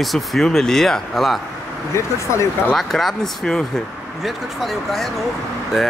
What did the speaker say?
Isso filme ali, ó. Olha lá. Do jeito que eu te falei, o carro... Tá lacrado nesse filme. Do jeito que eu te falei, o carro é novo. É.